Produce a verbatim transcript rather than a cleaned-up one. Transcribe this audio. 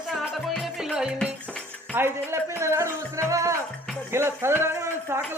ఆటపోయే పిల్ల అయింది. ఐదేళ్ల పిల్లగాడు చూసినావా, ఇలా చదవరాని సాకలు.